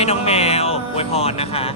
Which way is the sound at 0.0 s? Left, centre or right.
Centre.